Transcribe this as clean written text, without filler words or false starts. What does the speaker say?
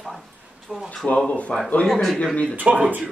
12:05. Oh, you're going to give me the time. 12:02.